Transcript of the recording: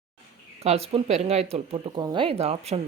1/4 spoon பெருங்காயத்தூள் போட்டுக்கோங்க. இது ஆப்ஷன்.